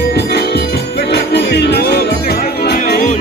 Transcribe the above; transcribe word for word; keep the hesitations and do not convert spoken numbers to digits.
Questa cucina.